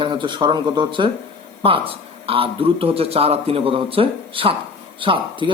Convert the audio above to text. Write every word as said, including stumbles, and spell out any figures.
হচ্ছে সরণ কত হচ্ছে পাঁচ, আর দূরত্ব হচ্ছে চার, আর তিনে কত হচ্ছে সাত, সাত, ঠিক আছে।